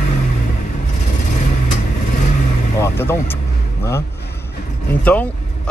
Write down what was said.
Ó, até dá um, né? Então,